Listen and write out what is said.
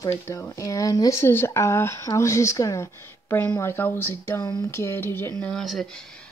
For it though, and this is, I was just gonna frame like I was a dumb kid who didn't know. I said,